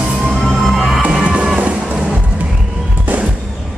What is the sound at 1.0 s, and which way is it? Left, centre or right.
Music, right.